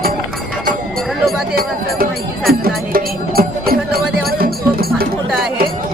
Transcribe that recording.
खंडोबा देवाचं माहिती सांगत आहे की खंडोबा देवाचं महत्त्व फार मोठं आहे.